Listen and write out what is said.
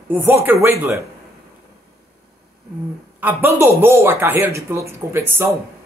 O Volker Weidler abandonou a carreira de piloto de competição.